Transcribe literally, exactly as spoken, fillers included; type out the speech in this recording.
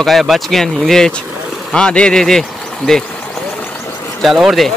बच गए इंदे। हाँ दे दे दे दे, चल और दे।